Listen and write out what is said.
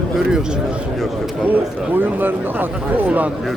Görüyorsunuz. Bu boyunlarında atkı olan.